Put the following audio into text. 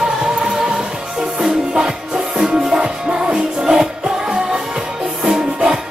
싫습니다. 좋습니다. 말이 좀 해봐. 있습니까?